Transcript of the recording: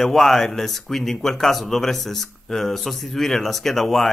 Wireless, quindi in quel caso dovreste sostituire la scheda